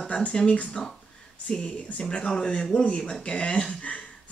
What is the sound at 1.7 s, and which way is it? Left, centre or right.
Speech, left.